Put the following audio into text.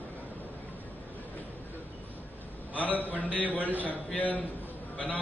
Bharat one day world champion बना.